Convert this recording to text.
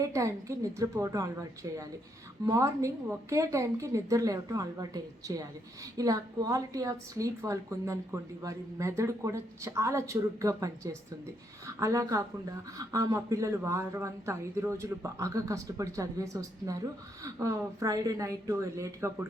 టైంకి నిద్రపోవటం అలవాటు చేయాలి. మార్నింగ్ ఒకే టైంకి నిద్ర లేవటం అలవాటు చేయాలి. ఇలా quality of sleep వాళ్ళకు ఉందనుకోండి, వారి మెదడు కూడా చాలా చురుగ్గా పనిచేస్తుంది. అలా కాకుండా మా పిల్లలు వారం అంతా 5 రోజులు బాగా కష్టపడి చదివేసి వస్తున్నారు, ఫ్రైడే నైట్ లేట్గా.